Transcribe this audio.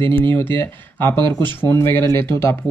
देनी नहीं होती है। आप अगर कुछ फ़ोन वगैरह लेते हो तो आपको।